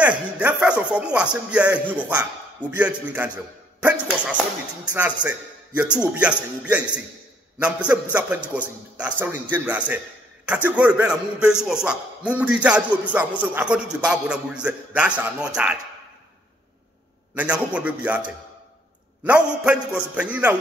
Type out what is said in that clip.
Ahi. Then first of all, mo wɔ asɛm bi a ɛhi wɔ hɔ a obiara ntumi nka nkyerɛ wo. Pentecost asɔre ne tumi tena ase sɛ yɛtu obi asɛn, obi ayɛ sei. Na mpɛ sɛ mbusa Pentecost asɔre in general sɛ category bɛn na mo base wɔ so a mo di judge obi so a mo so according to Bible na mo read sɛ thou shall not judge. Na Nyankopɔn bɛbu yɛ atɛn. Na wo Pentecost panyin na.